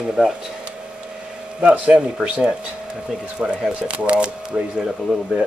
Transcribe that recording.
About 70%, I think is what I have set for. I'll raise that up a little bit.